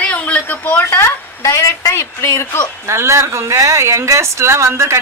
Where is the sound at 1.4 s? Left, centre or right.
Left.